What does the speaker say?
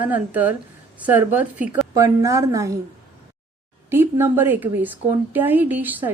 नंतर सरबत फिकं पडणार नाही. टीप नंबर 21, कोणत्याही डिशसाठी.